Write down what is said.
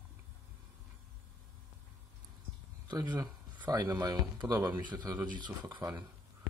Także fajne mają. Podoba mi się to rodziców akwarium.